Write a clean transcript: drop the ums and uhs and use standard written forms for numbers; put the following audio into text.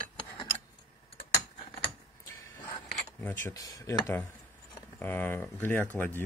Значит, это глиокладин.